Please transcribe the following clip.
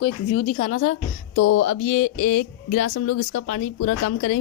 एक व्यू दिखाना था, तो अब ये एक गिलास हम लोग इसका पानी पूरा कम करेंगे।